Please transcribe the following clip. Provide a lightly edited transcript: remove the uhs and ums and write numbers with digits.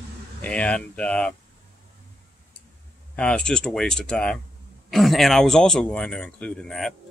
And how it's just a waste of time. And I was also going to include in that.